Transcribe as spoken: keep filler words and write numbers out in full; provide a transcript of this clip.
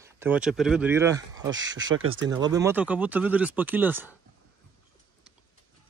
Tai va čia per vidurį yra, aš iš šakės tai nelabai matau, kad būtų viduris pakilęs.